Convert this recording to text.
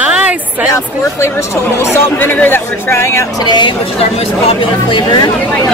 Nice. We have 4 flavors total. Salt and vinegar that we're trying out today, which is our most popular flavor.